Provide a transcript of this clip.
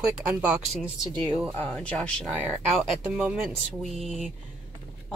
Quick unboxings to do. Josh and I are out at the moment. We